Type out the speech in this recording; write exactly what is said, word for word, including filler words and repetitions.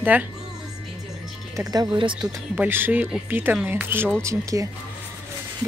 Да? Тогда вырастут большие, упитанные, желтенькие.